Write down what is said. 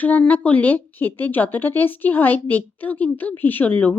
রান্না করলে খেতে যতটা টেস্টি হয়, দেখতেও কিন্তু ভীষণ লোভ।